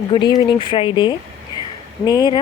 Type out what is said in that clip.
Good evening Friday. நேரம்.